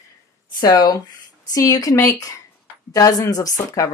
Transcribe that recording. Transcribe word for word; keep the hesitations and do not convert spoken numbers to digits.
So, see, you can make dozens of slipcovers.